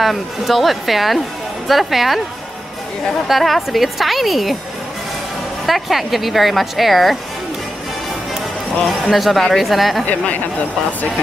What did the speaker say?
Dole Whip fan. Is that a fan? Yeah. That has to be. It's tiny. That can't give you very much air. Well, and there's no batteries in it. It might have the plastic.